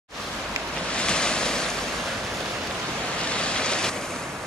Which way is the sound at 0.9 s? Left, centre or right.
Centre.